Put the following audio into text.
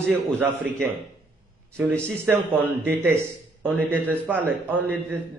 Aux Africains. C'est le système qu'on déteste. On ne déteste pas, on ne